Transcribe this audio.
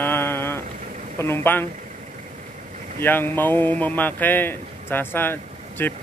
Penumpang yang mau memakai jasa jeep.